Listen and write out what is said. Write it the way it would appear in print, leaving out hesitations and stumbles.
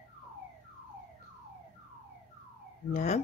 نعم.